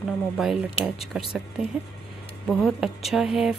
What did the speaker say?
अपना mobile attach कर सकते हैं। बहुत अच्छा है।